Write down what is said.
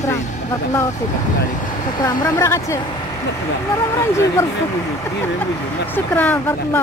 بارك الله فيك. شكرا. مرة مرة مرة مرة نجي برزق. شكرا، بارك الله.